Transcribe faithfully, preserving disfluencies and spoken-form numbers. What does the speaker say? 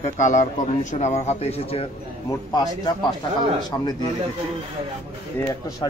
Colour combination আমার হাতে এসেছে মোট পাঁচটা, পাঁচটা কালারের সামনে দিয়ে রেখেছি। এই একটা শাড়ি।